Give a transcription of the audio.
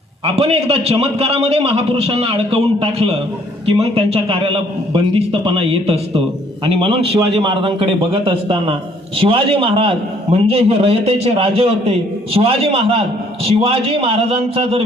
आपण एकदा चमत्कारामध्ये महापुरुषांना अडकवून टाकलं की मग त्यांच्या कार्याला बंदिस्तपणा येत असतो. आणि म्हणून शिवाजी महाराजांकडे बघत असताना शिवाजी महाराज म्हणजे हे रयतेचे राजे होते. शिवाजी महाराजांचा जर